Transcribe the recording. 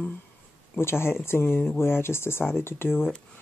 which I hadn't seen anywhere. I just decided to do it.